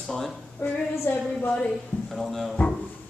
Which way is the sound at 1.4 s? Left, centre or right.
Centre.